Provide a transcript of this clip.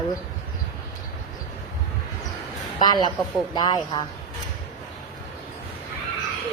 บ้านเราก็ปลูกได้ค่ะ